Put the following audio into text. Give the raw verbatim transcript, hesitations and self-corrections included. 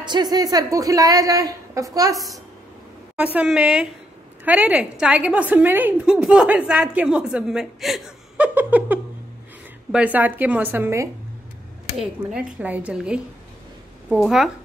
अच्छे से सर को खिलाया जाए ऑफ कोर्स। मौसम में, अरे रे चाय के मौसम में नहीं, बरसात के मौसम में बरसात के मौसम में, एक मिनट लाइट जल गई। पोहा।